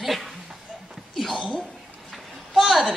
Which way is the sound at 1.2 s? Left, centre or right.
Centre.